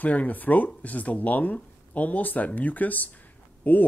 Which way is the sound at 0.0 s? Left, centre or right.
Left.